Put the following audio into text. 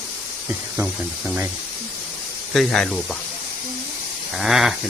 นี่ต้องกันข้างใน เคยถ่ายรูปป่ะ พี่